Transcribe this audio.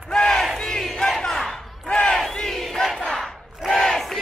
Presidenta! Presidenta!